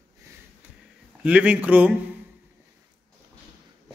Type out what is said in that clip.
Living room.